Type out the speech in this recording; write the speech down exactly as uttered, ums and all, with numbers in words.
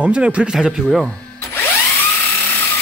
엄청나게 브레이크 잘 잡히고요.